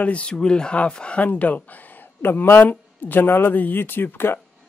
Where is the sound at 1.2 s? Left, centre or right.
Left.